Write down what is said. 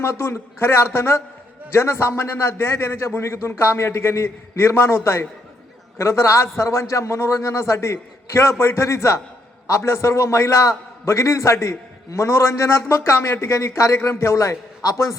माध्यमातून खऱ्या अर्थानं जनसामान्यांना न्याय देण्याच्या भूमिकेतून काम या ठिकाणी निर्माण होत आहे. खरं तर आज सर्वांच्या मनोरंजनासाठी खेळ पैठणीचा आपल्या सर्व महिला भगिनींसाठी मनोरंजनात्मक काम या ठिकाणी कार्यक्रम ठेवला आहे आपण.